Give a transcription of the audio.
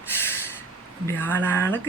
இப்படி ஆளாளுக்கு.